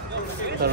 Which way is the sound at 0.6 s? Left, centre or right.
Right.